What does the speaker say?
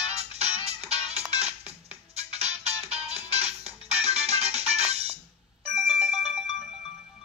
(no speech)